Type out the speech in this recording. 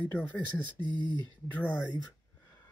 Of SSD drive.